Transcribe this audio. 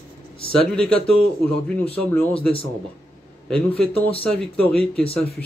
Salut les cathos, aujourd'hui nous sommes le 11 décembre et nous fêtons Saint Victoric et Saint.